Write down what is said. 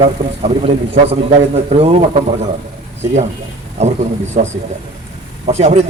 എല്ലാവർക്കും ശബരിമലയിൽ വിശ്വാസമില്ല എന്ന് എത്രയോ വട്ടം പറഞ്ഞതാണ്. ശരിയാണ്, അവർക്കൊന്നും വിശ്വാസമില്ല. പക്ഷെ അവരെന്ത്